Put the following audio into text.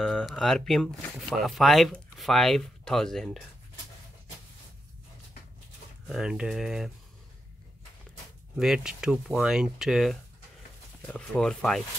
RPM 5000 and weight 2.45.